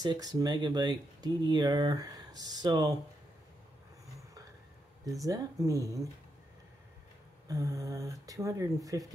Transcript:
6 megabyte DDR. So does that mean 250